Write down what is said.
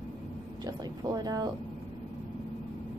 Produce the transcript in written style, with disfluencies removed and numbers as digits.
Just like pull it out.